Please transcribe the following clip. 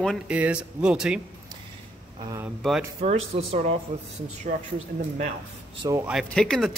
One is Lilty. But first, let's start off with some structures in the mouth. So I've taken the